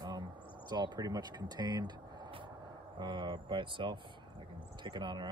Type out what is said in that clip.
It's all pretty much contained by itself. I can take it on or